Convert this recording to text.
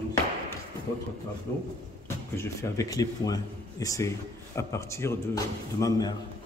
D'autres tableaux que je fais avec les points, et c'est à partir de ma mère.